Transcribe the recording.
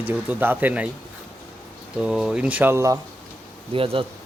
যেহেতু দাঁতে নাই। তো ইনশাল্লাহ 2000।